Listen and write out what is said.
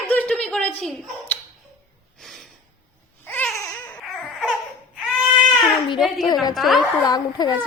দুষ্টুমি করেছি। বিরক্ত হয়ে গেছে, একটু রাগ উঠে গেছে।